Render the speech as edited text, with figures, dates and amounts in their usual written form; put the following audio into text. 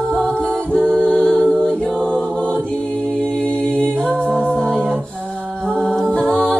僕らのようにささやかな。